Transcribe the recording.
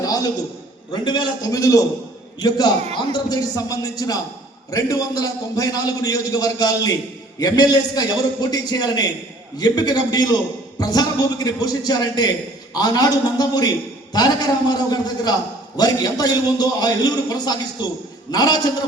4 2009లో ఈ యొక్క ఆంధ్రప్రదేశ్ సంబంధించిన 294 నియోజకవర్గాల్ని ఎమ్మెల్యేస్గా ఎవరు పోటీ చేయాలని ఎంపిక కమిటీలో ప్రధాన భూమికని పోషించారంటే ఆనాడు నందమూరి తారక రామారావు గారి దగ్గర వారికి ఎంత విలువ ఉందో ఆ విలువను కొనసాగిస్తూ నారా చంద్ర.